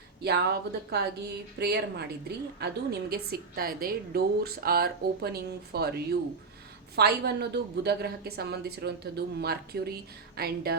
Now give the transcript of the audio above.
ಯಾವುದಕ್ಕಾಗಿ prayer ಮಾಡಿದ್ರಿ, ಅದು ನಿಮಗೆ ಸಿಗ್ತಾ ಇದೆ. Doors are opening for you. 5 ಅನ್ನೋದು ಬುಧ ಗ್ರಹಕ್ಕೆ ಸಂಬಂಧಿಸಿರುವಂಥದ್ದು, ಮರ್ಕ್ಯುರಿ ಆ್ಯಂಡ್.